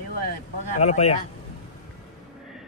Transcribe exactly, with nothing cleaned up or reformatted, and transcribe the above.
Hágalo para allá.